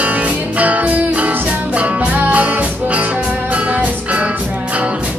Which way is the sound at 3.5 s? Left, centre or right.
Right.